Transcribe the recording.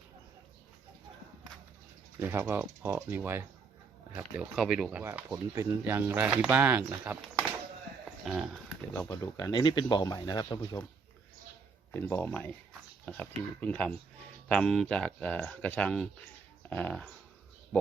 นี่ครับก็เพาะนี่ไว้ นะครับ เดี๋ยวเข้าไปดูกันว่าผลเป็นอย่างไรบ้างนะครับ เดี๋ยวเรามาดูกันไอ้นี่เป็นบ่อใหม่นะครับท่านผู้ชม เป็นบ่อใหม่นะครับ ที่เพิ่งทำจากกระชัง